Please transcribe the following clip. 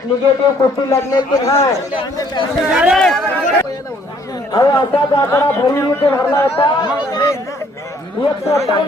Negative कुस्ती लढण्याची नाही. अहो, असाच आकडा भरीव इथे भरला होता. 157.